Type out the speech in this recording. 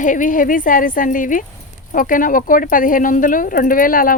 Heavy heavy saris అండి ఇవి, ఓకేనా? ఒక్కోటి 1500, 2000 అలా.